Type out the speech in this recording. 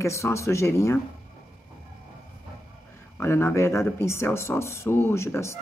Que é só uma sujeirinha. Olha, na verdade, o pincel só sujo das